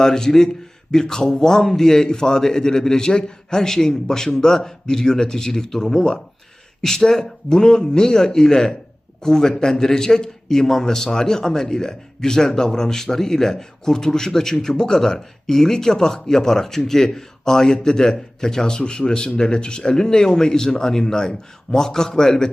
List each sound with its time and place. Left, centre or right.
0.0 s a man's voice: centre